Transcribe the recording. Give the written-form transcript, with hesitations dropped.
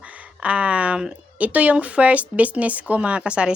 Ito yung first business ko, mga kasari.